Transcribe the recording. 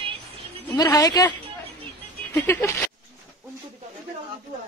उमर हाय कर।